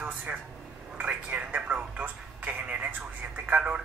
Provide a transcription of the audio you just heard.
Industrias requieren de productos que generen suficiente calor.